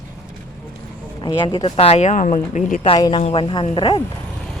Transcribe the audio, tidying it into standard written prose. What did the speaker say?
Ayan, dito tayo. Magbili tayo ng 100.